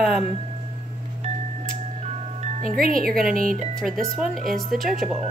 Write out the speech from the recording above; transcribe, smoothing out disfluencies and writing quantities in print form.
Ingredient you're going to need for this one is the jojoba oil.